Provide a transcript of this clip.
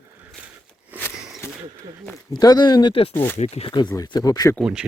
Та не те слово, які козли, це взагалі кончені.